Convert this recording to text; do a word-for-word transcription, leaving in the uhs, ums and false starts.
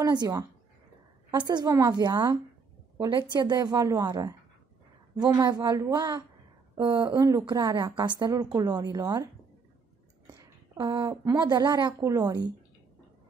Bună ziua! Astăzi vom avea o lecție de evaluare. Vom evalua uh, în lucrarea Castelul Culorilor uh, modelarea culorii.